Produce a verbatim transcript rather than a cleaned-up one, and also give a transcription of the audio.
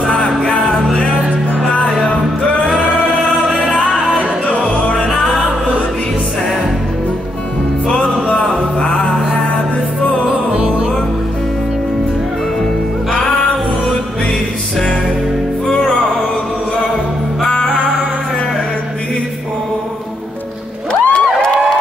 I got left by a girl that I adore, and I would be sad for the love I had before. I would be sad for all the love I had before.